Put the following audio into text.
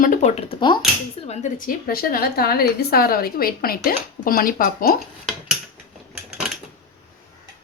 மட்டும் போட்டுருப்போம். விசில் வந்துருச்சு. ப்ரெஷர் நல்லா தானே ரெடியூஸ் ஆகிற வரைக்கும் வெயிட் பண்ணிவிட்டு ஓப்பன் பண்ணி பார்ப்போம்.